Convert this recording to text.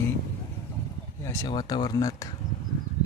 अशा वातावरणात.